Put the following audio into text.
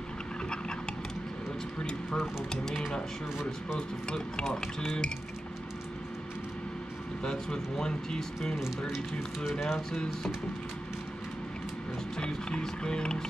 It looks pretty purple to me, not sure what it's supposed to flip-flop to. But that's with 1 teaspoon and 32 fluid ounces. There's 2 teaspoons.